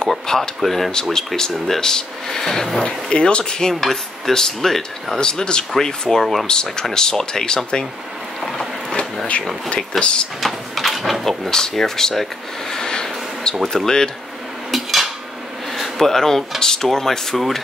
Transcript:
Or pot to put it in, so we just place it in this. It also came with this lid. Now this lid is great for when I'm like trying to saute something. And actually, I'm going to take this, open this here for a sec. So with the lid, but I don't store my food.